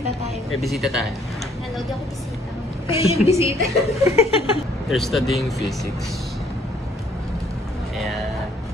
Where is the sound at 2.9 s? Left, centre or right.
Centre.